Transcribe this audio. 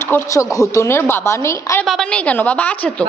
করছো ঘোতনের বাবা নেই। আরে বাবা নেই কেন, বাবা আছে তো।